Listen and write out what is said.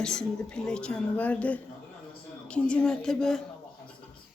İçərisində pilləkəni vardı. İkinci mərtəbə.